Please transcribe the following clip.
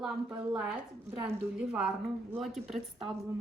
Лампи LED бренду Livarno в лоті представлено.